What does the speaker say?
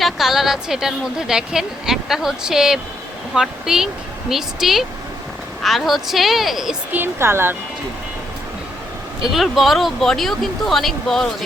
Colour আছে এটার মধ্যে দেখেন, একটা হচ্ছে হট পিঙ্ক মিষ্টি, আর হচ্ছে স্কিন কালার। এগুলোর বড় বডিও কিন্তু অনেক বড়।